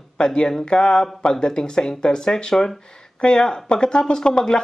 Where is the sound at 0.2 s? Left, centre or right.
Centre.